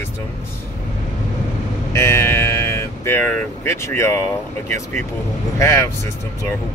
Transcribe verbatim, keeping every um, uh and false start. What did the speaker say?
Systems and their vitriol against people who have systems or who